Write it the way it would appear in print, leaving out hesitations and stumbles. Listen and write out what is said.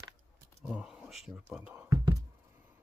O, właśnie wypadło.